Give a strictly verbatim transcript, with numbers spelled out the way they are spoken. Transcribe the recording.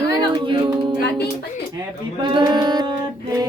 You. Happy birthday.